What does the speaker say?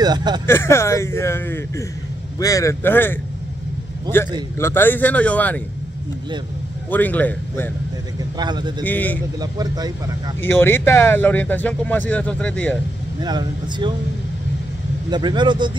Ay, ay. Bueno, entonces, lo está diciendo Giovanni. Inglés, bro. Puro inglés. Bueno. Desde que entras desde la puerta ahí para acá. Y ahorita la orientación, ¿cómo ha sido estos 3 días? Mira, la orientación, los primeros 2